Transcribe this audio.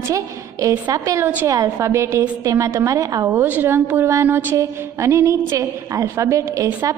છે એસ આપેલો છે, આલ્ફાબેટ એસ, તેમાં તમારે આવો જ રંગ પૂરવાનો છે અને નીચે આલ્ફાબેટ એસ.